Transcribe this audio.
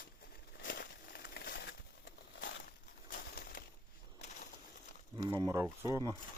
Номер аукціону.